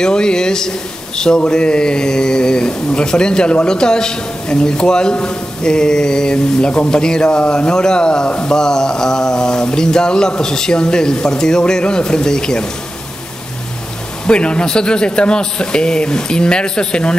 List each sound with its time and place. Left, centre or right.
0.0 s a man's voice: centre
14.2 s a man's voice: centre